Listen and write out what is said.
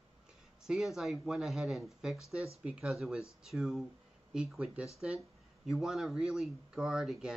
See, as I went ahead and fixed this because it was too equidistant, you want to really guard